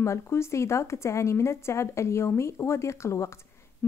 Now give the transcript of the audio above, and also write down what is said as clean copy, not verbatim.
لكل سيدة كتعاني من التعب اليومي وضيق الوقت.